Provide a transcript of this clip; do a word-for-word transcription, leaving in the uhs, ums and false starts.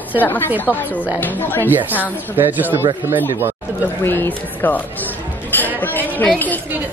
So that must be a bottle then. twenty Yes, pounds for a they're just the bottle. recommended ones. Louise has got the kids.